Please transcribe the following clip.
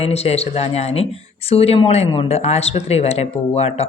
അതിന് ശേഷം ഞാൻ സൂര്യമോളെയും കൊണ്ട് ആശുപത്രി വരെ പോവുക കേട്ടോ.